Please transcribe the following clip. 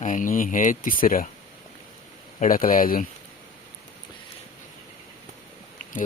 आणि हे तिसरं अडकलं आहे अजून. हे.